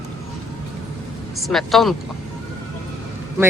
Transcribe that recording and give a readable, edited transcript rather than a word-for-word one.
Сметонко. Ми